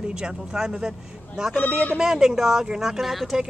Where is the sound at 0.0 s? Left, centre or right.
Centre.